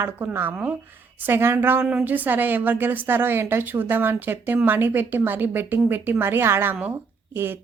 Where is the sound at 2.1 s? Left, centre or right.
Right.